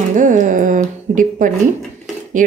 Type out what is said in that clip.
வந்து டிப் பண்ணி.